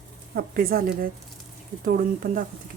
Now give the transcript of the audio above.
आप्पे झालेले आहेत. हे तोडून पण दाखवते.